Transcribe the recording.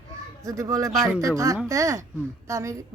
যদি বলে বাড়িতে থাকতে, তা আমি।